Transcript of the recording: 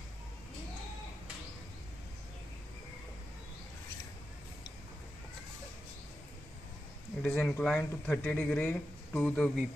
It is inclined to 30 degree to the VP.